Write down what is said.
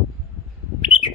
(no speech)